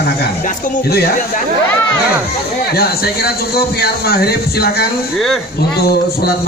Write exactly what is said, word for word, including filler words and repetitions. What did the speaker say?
Itu ya. Oke. Ya, saya kira cukup ya, maghrib, silakan untuk sholat.